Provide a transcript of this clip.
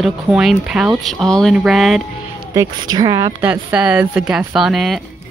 Little coin pouch, all in red, thick strap that says the Guess on it.